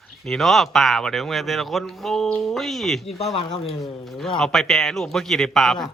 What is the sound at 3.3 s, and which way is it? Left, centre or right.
Speech, centre.